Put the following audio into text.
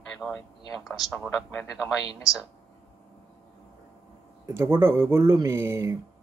එනවා. ඉතින් එහෙම ප්‍රශ්න ගොඩක් මැද්දේ තමයි ඉන්නේ සර්. එතකොට ඔයගොල්ලෝ මේ.